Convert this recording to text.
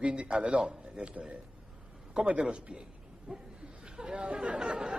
Quindi alle donne, questo è. Come te lo spieghi?